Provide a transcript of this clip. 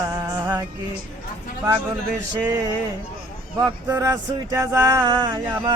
ডাকে, পাগল বেশে ভক্তরা সুইটা যায়। আমার।